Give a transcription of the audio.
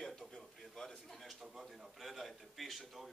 Je to bilo prije 20 i nešto godina, predajte, pišete ovi.